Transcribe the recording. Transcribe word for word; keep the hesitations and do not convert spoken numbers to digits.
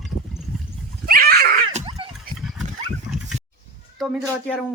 તો મિત્રો, અત્યારે હું